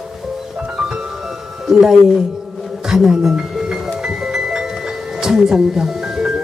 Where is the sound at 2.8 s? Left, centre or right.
Centre.